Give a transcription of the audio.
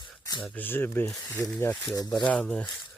Na grzyby, ziemniaki obrane.